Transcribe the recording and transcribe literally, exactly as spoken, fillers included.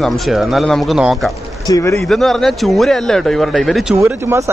സംശയം, എന്നാലും നമുക്ക് നോക്കാം. ഇവർ ഇതെന്ന് പറഞ്ഞാൽ ചൂരയല്ല കേട്ടോ ഇവരുടെ, ഇവര് ചൂര ചുമ്മാ.